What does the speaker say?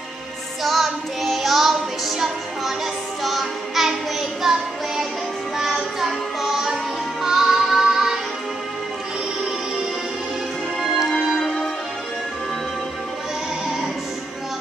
Someday I'll wish upon a star and wake up where the clouds are far behind me. Where